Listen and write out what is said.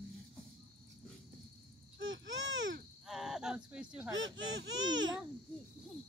Don't squeeze too hard, okay?